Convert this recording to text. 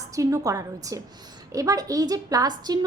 চিহ্ন করা রয়েছে। এবার এই যে প্লাস চিহ্ন।